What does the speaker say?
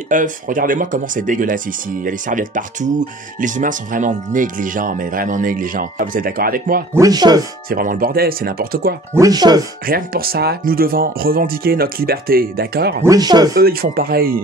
Œuf, regardez-moi comment c'est dégueulasse ici. Il y a des serviettes partout. Les humains sont vraiment négligents, mais vraiment négligents. Ah, vous êtes d'accord avec moi? Oui, chef. C'est vraiment le bordel, c'est n'importe quoi. Oui, chef. Rien que pour ça, nous devons revendiquer notre liberté, d'accord? Oui, chef. Eux, ils font pareil.